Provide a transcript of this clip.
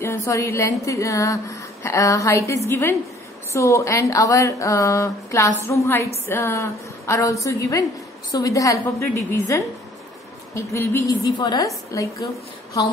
Sorry, length, height is given. So, and our classroom heights are also given. So with the help of the division, it will be easy for us, like how